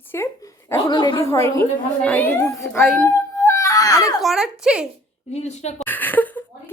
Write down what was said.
এখনো রেডি হয়নি। আইন আরে করাচ্ছে। রিলসটা।